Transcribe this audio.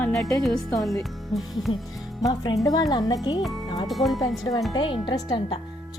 అన్నట్టే చూస్తోంది. మా ఫ్రెండ్ వాళ్ళ అన్నకి నాటుకోళ్ళు పెంచడం అంటే ఇంట్రెస్ట్ అంట.